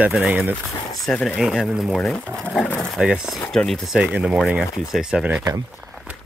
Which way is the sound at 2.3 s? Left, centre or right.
Right.